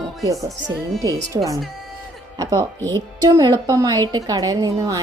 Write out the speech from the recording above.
നോക്കി നോക്കും, സെയിം ടേസ്റ്റുമാണ്. അപ്പോൾ ഏറ്റവും എളുപ്പമായിട്ട് കടയിൽ നിന്ന്